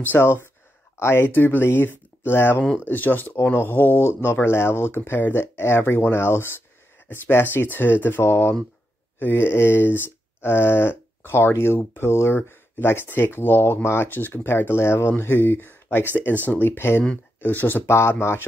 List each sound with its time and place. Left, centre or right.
0.2 s speech: left